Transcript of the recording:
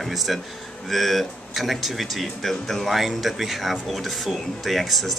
Is that the connectivity, the line that we have over the phone, the access.